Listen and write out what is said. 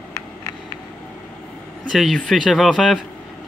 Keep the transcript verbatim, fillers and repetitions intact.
Until you fix it for all five.